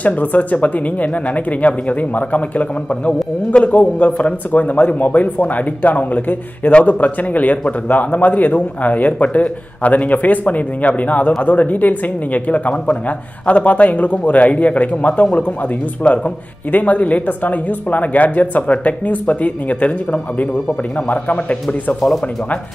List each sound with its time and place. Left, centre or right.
0.0 s a man's voice: left